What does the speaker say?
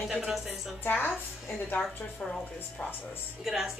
Este proceso. Staff and the doctor for all this process. Gracias.